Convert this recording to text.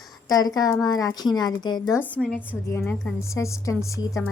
તડકામાં રાખીને આ રીતે 10 મિનિટ સુધી એને કન્સિસ્ટન્સી તમારે.